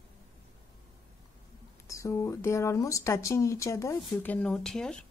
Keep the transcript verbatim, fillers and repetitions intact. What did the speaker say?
So they are almost touching each other, if you can note here.